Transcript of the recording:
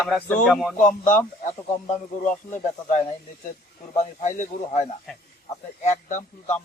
রাখছেন কেমন? কম দাম, এত কম দামে গরু আসলে বেচা যায় না, নিচে কুরবানি ফাইলে গরু হয় না। আপনি একদম শুধু দাম।